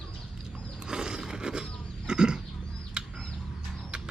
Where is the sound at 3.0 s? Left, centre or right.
Right.